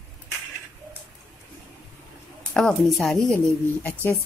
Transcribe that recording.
अब अपनी सारी जलेबी अच्छे से।